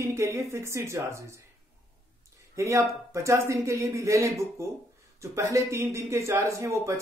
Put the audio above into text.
दिन के लिए फिक्स्ड चार्जेस है, यानी आप 50 दिन के लिए भी ले लें बुक को, जो पहले 3 दिन के चार्ज हैं वो।